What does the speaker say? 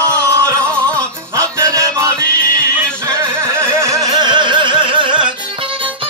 Da te nema više.